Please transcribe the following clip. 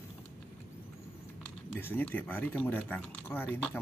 Biasanya tiap hari kamu datang. Kok hari ini kamu